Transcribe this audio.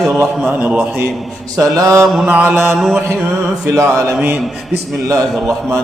الرحمن الرحيم. سلام على نوح في العالمين. بسم الله الرحمن.